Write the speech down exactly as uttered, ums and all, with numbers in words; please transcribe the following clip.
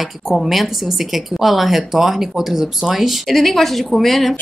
Comenta se você quer que o Alan retorne com outras opções. Ele nem gosta de comer, né?